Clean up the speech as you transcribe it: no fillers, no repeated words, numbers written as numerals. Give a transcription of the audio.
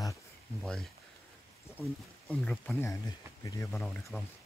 भए अनुरूप पनि हामीले भिडियो बनाउने क्रम।